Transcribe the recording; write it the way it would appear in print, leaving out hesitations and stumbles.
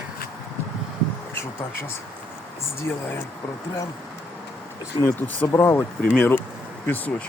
Так что так, сейчас сделаем, протрем. Мы тут собрали, к примеру, песочек.